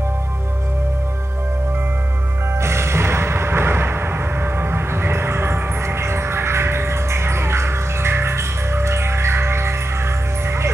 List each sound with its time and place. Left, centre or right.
2.6 s music: right